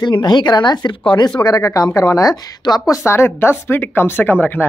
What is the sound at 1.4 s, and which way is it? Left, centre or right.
A woman's voice, left.